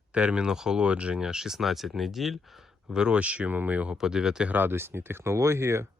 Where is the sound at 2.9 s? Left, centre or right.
Centre.